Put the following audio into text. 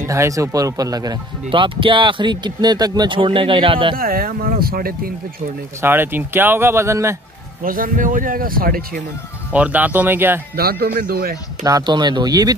2.5 से ऊपर ऊपर लग रहे हैं। तो आप क्या आखिरी कितने तक में छोड़ने का इरादा है? हमारा 3.5 पे छोड़ने का। 3.5। क्या होगा वजन में? वजन में हो जाएगा 6.5 मन। और दांतों में क्या है? दांतों में 2 है। दांतों में 2। ये भी।